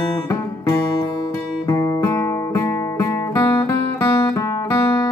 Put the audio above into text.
(no speech)